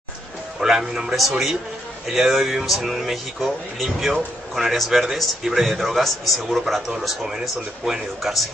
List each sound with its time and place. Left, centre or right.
0.6 s a man's voice: centre
7.8 s speech: centre